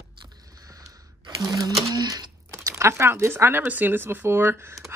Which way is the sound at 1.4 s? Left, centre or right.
Right.